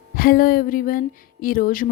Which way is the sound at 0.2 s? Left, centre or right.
Left.